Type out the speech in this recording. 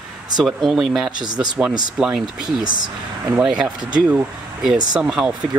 So it only matches this one splined piece. And what I have to do is somehow figure